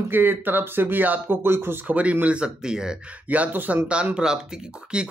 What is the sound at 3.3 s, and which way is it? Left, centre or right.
Speech, right.